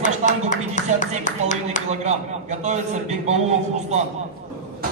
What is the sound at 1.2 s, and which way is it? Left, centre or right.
Speech, left.